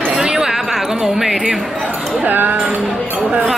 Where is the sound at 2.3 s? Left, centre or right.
Right.